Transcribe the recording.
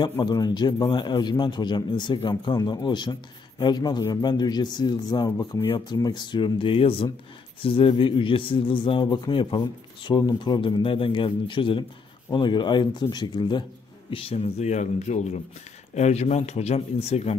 Yapmadan önce bana Ercüment Hocam Instagram kanalından ulaşın. Ercüment Hocam, ben de ücretsiz yıldızname bakımı yaptırmak istiyorum diye yazın. Sizlere bir ücretsiz yıldızname bakımı yapalım. Sorunun, problemin nereden geldiğini çözelim. Ona göre ayrıntılı bir şekilde işleminize yardımcı olurum. Ercüment Hocam Instagram.